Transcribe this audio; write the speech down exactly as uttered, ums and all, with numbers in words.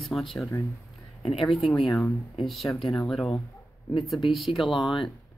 Small children, and everything we own is shoved in a little Mitsubishi Galant.